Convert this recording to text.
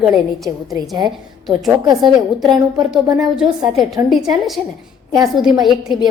ગળે નીચે ઉતરી જાય. તો ચોક્કસ હવે ઉત્તરાયણ ઉપર તો બનાવજો, સાથે ઠંડી ચાલે છે ને ત્યાં સુધીમાં 1થી 2.